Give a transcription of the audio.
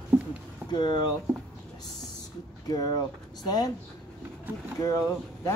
Good girl. Yes, good girl. Stand. Good girl. Down.